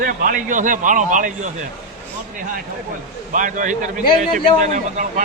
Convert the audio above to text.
ભાળી ગયો છે, ભાણો ભાળી ગયો છે. 32, 60, 52, 70, 75, 80, 95, 95.